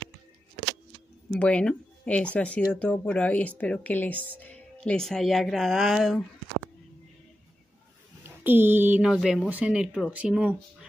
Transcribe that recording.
Bueno, eso ha sido todo por hoy. Espero que les haya agradado. Y nos vemos en el próximo.